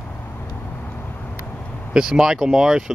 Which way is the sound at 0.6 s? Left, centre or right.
Left.